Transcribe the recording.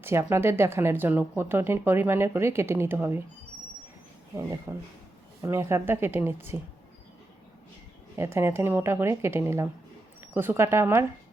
আপনাদের দেখানোর জন্য কতদিন পরিমাণের করে কেটে নিতে হবে। এই দেখুন, আমি এক হাতটা কেটে নিচ্ছি, এথানি এথানি মোটা করে কেটে নিলাম। কচু কাটা আমার।